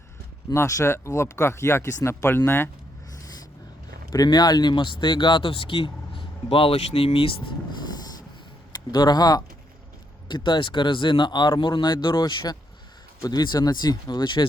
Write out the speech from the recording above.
Наше в лапках якісне пальне. Преміальні мости гатовські, балочний міст. Дорога китайська резина Армор найдорожча. Подивіться на ці величезні.